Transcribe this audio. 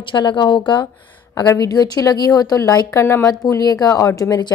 अच्छा लगा होगा। अगर वीडियो अच्छी लगी हो तो लाइक करना मत भूलिएगा और जो मेरे।